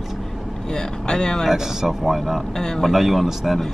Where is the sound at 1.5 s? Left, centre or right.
Centre.